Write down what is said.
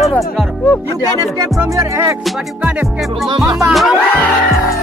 You can escape from your ex, but you can't escape from Mamba.